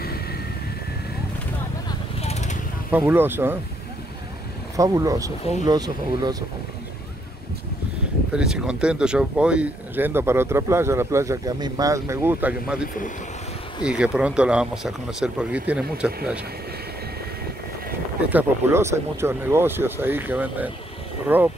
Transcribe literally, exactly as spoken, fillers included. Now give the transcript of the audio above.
Fabuloso, ¿eh? Fabuloso, fabuloso, fabuloso, fabuloso. Feliz y contento, yo voy yendo para otra playa, la playa que a mí más me gusta, que más disfruto, y que pronto la vamos a conocer, porque aquí tiene muchas playas. Esta es populosa, hay muchos negocios ahí que venden ropa.